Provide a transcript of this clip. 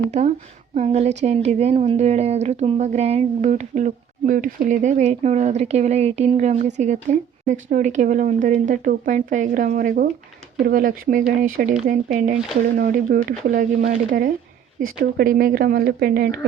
ಅಂತ ಮಾಂಗಲ್ಯ chain design ಒಂದು ಎಳೆ ಆದರೂ ತುಂಬ grand, beautiful look, beautiful ಇದೆ. ವೆಯ್ಟ್ ನೋಡೋದಾದ್ರೆ ಕೇವಲ 18 ಗ್ರಾಮ್ಗೆ ಸಿಗುತ್ತೆ. ನೆಕ್ಸ್ಟ್ ನೋಡಿ, ಕೇವಲ 1ರಿಂದ 2.5 ಗ್ರಾಮ್ವರೆಗೂ ಇರುವ ಲಕ್ಷ್ಮೀ ಗಣೇಶ ಡಿಸೈನ್ ಪೆಂಡೆಂಟ್ಗಳು ನೋಡಿ, ಬ್ಯೂಟಿಫುಲ್ ಆಗಿ ಮಾಡಿದ್ದಾರೆ. ಇಷ್ಟು ಕಡಿಮೆ ಗ್ರಾಮಲ್ಲಿ ಪೆಂಡೆಂಟ್ಗಳು.